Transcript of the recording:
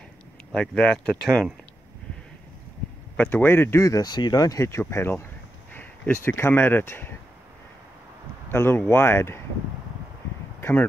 Like that, the turn. But the way to do this so you don't hit your pedal is to come at it a little wide, come at it.